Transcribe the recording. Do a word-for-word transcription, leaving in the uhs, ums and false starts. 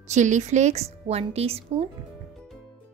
Chili flakes one teaspoon.